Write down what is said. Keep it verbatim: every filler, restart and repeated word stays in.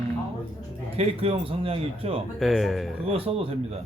케이크용 성냥이 있죠? 예. 그거 써도 됩니다.